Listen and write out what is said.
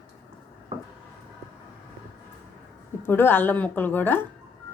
ఇప్పుడు అల్లం ముక్కలు కూడా.